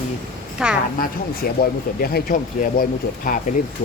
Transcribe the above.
ค่ะ ผ่านมาช่องเสี่ยบอยมูสดเดี๋ยวให้ช่องเสี่ยบอยมูสดพาไปเล่นส